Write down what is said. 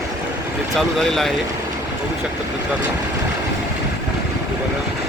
ते चालू झालेलं आहे, बघू शकतात मित्रांनो. हे बघा.